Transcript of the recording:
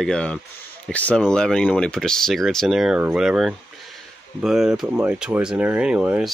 Like 7-Eleven, you know, when they put the cigarettes in there or whatever. But I put my toys in there anyways.